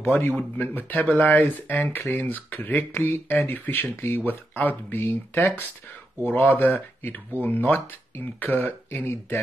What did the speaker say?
Body would metabolize and cleanse correctly and efficiently without being taxed, or rather it will not incur any damage.